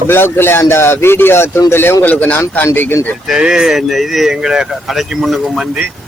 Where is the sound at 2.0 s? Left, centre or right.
Left.